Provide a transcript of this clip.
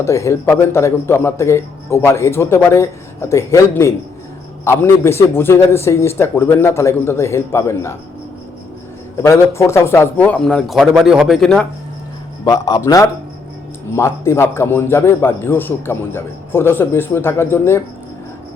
থেকে হেল্প পাবেন, তারা কিন্তু আপনার থেকে ওভার এজ হতে পারে, তাতে হেল্প নিন। আপনি বেশি বুঝে গেছেন সেই জিনিসটা করবেন না, তাহলে কিন্তু তাতে হেল্প পাবেন না। এবারে ফোর্থ হাউসে আসবো, আপনার ঘর বাড়ি হবে কিনা বা আপনার মাতৃভাব কেমন যাবে বা গৃহসুখ কেমন যাবে। ফোর্থ হাউসে বৃহস্পতি থাকার জন্যে।